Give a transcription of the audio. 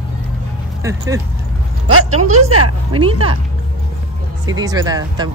What? Don't lose that. We need that. See, these were the